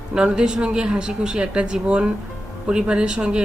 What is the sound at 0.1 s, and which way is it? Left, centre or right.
A woman's voice, centre.